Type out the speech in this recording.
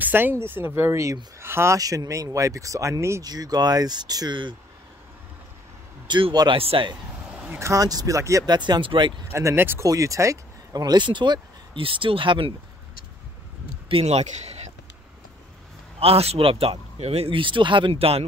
Saying this in a very harsh and mean way because I need you guys to do what I say. You can't just be like, yep, that sounds great. And the next call you take, I want to listen to it, you still haven't been like asked what I've done. You know what I mean? You still haven't done.